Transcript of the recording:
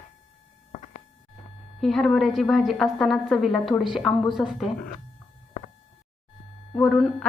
ही हरभऱ्याची भाजी असतानाच चवीला थोडीशी आंबूस असते. वरून.